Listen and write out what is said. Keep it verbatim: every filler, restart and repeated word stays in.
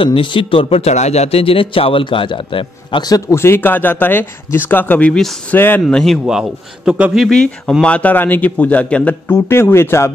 निश्चित तौर पर चढ़ाए जाते हैं, जिन्हें चावल कहा जाता है। अक्षत उसे ही कहा जाता है जिसका कभी भी क्षय नहीं हुआ हो। तो कभी भी माता रानी की पूजा के अंदर टूटे हुए चावल।